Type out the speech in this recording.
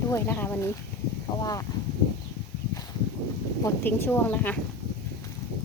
ด้วยนะคะ วันนี้เพราะว่า ฝนทิ้งช่วงนะคะ